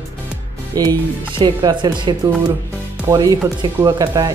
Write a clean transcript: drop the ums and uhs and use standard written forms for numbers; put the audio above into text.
এই শেখ রাসেল সেতুর পরেই হচ্ছে কুয়াকাটা।